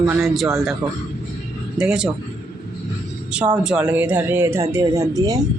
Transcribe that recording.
মানে জল দেখো, দেখেছো? সব জল এধারে এধার দিয়ে এধার দিয়ে।